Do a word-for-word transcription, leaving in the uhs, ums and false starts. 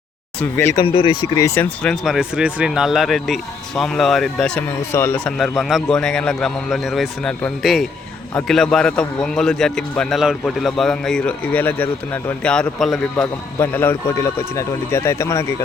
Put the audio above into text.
Welcome to Rishi Creations friends. మరి శ్రీ శ్రీ నల్లారెడ్డి స్వాముల వారి దశమి ఉత్సవాల సందర్భంగా గోనెగండ్ల గ్రామంలో నిర్వహిస్తున్నటువంటి అఖిల భారత ఒంగోలు జాతి బండలావుడి పోటీలో భాగంగా ఈరో ఈవేళ జరుగుతున్నటువంటి ఆరు పళ్ళ విభాగం బండలావుడి పోటీలోకి వచ్చినటువంటి జత అయితే మనకి ఇక్కడ.